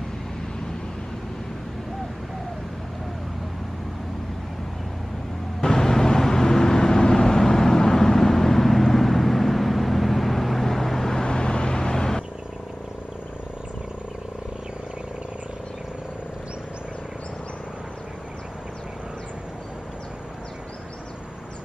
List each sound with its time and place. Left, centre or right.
5.6 s vehicle: centre
11.1 s vehicle: left